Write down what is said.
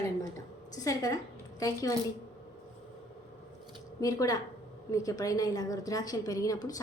అనమాట. చూసారు కదా, thank you అండి. మీరు కూడా మీకు ఎప్పుడైనా ఇలాగ రుద్రాక్షలు పెరిగినప్పుడు.